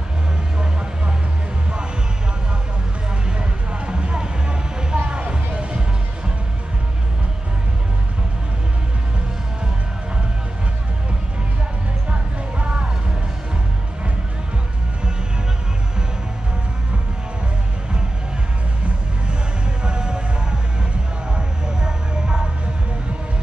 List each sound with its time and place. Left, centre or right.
3.3 s music: right
12.1 s music: right
19.8 s music: right
21.8 s a sound: right